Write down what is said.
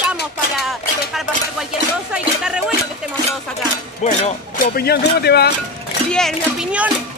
Estamos para dejar pasar cualquier cosa y que está re bueno que estemos todos acá. Bueno, tu opinión, ¿cómo te va? Bien, mi opinión.